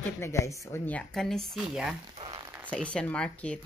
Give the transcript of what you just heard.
Na guys, unya kani siya sa Asian market.